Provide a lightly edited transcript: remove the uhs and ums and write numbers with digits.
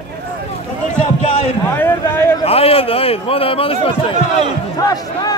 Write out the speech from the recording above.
Qizil shapka ayirdi. Ayirdi, ayirdi. Mana ishmatdi.